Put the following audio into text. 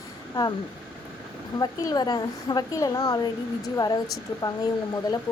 வக்கீலெல்லாம் already Viji வர வச்சுட்ருப்பாங்க. இவங்க முதல்ல.